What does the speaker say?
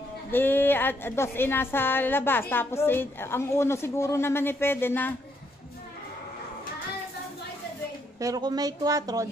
Di, at dos ay nasa labas. Tapos eh, ang uno siguro naman eh pwede na. Pero kung may 4,